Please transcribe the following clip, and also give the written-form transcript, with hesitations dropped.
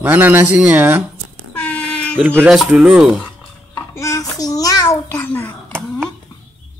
Mana nasinya? Ambil beras dulu. Nasinya udah matang.